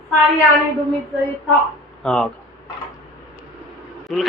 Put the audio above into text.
साडी आणि डुमीचं फ्रॉक. हा का? तुला.